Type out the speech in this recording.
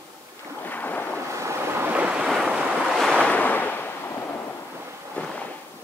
(no speech)